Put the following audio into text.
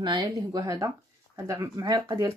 هنايا اللي هو هذا معلقه ديال.